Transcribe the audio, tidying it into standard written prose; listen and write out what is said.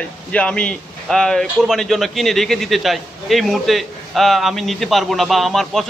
যে আমি কোরবানির জন্য কিনে রেখে দিতে চাই, এই মুহূর্তে আমি নিতে পারবো না বা আমার পছন্দ।